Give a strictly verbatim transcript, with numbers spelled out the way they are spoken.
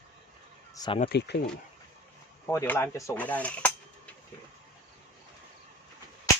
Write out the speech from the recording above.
สามนาทีครึ่ง เพราะเดี๋ยวไลน์มันจะส่งไม่ได้นะครับ